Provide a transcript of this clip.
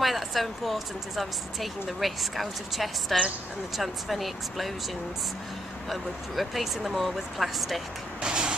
Why that's so important is obviously taking the risk out of Chester and the chance of any explosions. We're replacing them all with plastic.